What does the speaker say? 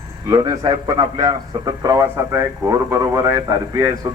लोणे साहेब पण आपल्या सतत प्रवासात आहे, कोर बरोबर आहेत, RBI सुद्धा.